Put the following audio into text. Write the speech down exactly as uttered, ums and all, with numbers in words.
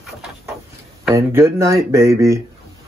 And good night, baby.